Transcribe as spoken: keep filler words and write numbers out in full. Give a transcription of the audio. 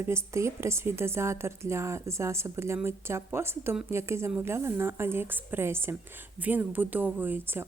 Розповісти про свій дозатор для засобу для миття посуду, який замовляла на Аліекспресі. Він вбудовується.